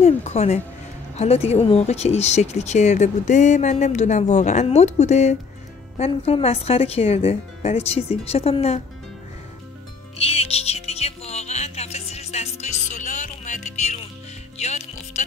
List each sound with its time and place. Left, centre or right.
0.0 s a sound: left
1.1 s speech: left
10.1 s music: left